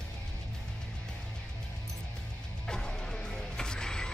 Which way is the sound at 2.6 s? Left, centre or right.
Centre.